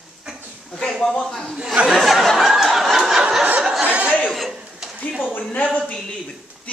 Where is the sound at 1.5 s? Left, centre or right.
Centre.